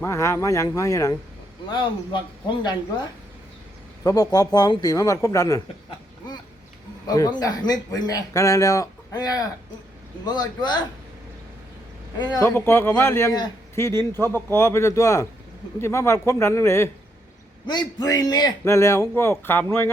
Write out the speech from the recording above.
มาหามาหยังมาเฮ็ดหยัง มาวัดความดันตัว สปกพอมึงตีมาวัดความดันน่ะ บ่ความดันไม่ปุ๋ยแม่ กันนั้นแล้ว อันนี้บ่ว่าตัว สปกก็มาเลี้ยงที่ดินสปกไปตัวมันสิมาวัดความดันจังได ไม่ปุ๋ยแม่ นั่นแล้วมันก็ขามหน่วยงาน